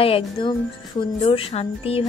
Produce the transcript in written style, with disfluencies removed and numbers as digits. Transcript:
একদম সুন্দর শান্তি।